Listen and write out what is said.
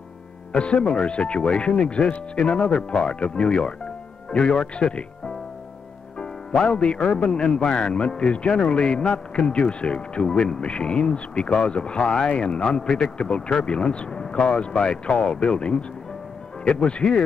A similar situation exists in another part of New York, New York City. While the urban environment is generally not conducive to wind machines because of high and unpredictable turbulence caused by tall buildings, it was here